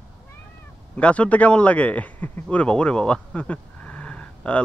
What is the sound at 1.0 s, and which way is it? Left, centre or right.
A man's voice, centre.